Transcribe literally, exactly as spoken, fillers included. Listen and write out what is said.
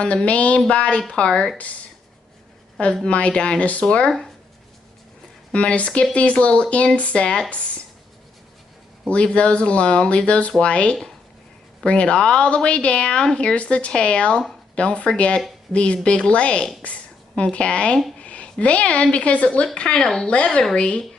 On the main body parts of my dinosaur. I'm gonna skip these little insets. Leave those alone, leave those white. Bring it all the way down. Here's the tail. Don't forget these big legs, okay? Then, because it looked kind of leathery,